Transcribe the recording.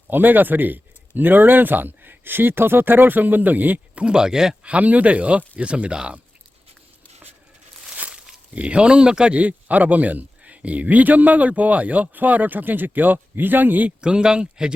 오메가3, 리놀렌산, 시토스테롤 성분 등이 풍부하게 함유되어 있습니다. 이 효능 몇 가지 알아보면 이 위점막을 보호하여 소화를 촉진시켜 위장이 건강해집니다.